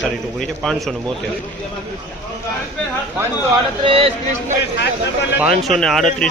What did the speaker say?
સારી ટુકડી છે, 572. 538. 538.